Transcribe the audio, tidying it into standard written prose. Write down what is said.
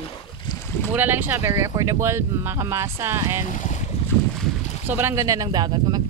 Mura lang siya, very affordable, makamasa, and sobrang ganda ng dagat. Kung